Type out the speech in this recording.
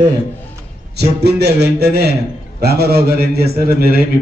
చెప్పిందే వెంటనే రామారావు గారు ఏం చేస్తారు, మీరేమి.